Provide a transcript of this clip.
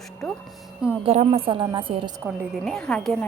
ಗರಂ ಮಸಾಲಾನ ಸೇರಿಸ್ಕೊಂಡಿದ್ದೀನಿ. ಹಾಗೆ.